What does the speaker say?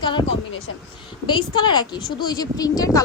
Colour combination, base colour একই, শুধু ওই যে প্রিন্টের।